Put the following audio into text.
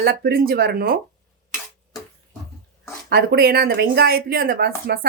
நல்லா பிரிஞ்சு வரணும். அது கூட ஏன்னா அந்த வெங்காயத்துலேயும் அந்த மசாலா.